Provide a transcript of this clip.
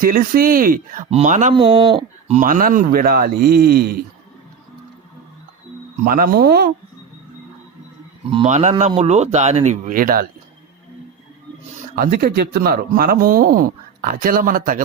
తెలిసి మనము మనన్ విడాలి. మనము మననములో దానిని వేడాలి. అందుకే చెప్తున్నారు, మనము అచలమన తగ.